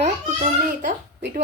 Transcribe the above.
तर तुम्ही इथं पिठू.